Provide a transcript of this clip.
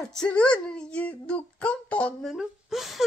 കരച്ചിൽ എനിക്ക് ദുഃഖം തോന്നുന്നു.